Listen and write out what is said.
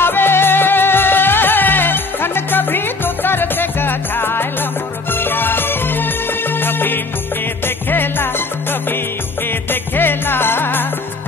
खन कभी तो तर से गछायल मोर गुया रे। कभी मुके देखेला, कभी उके देखेला।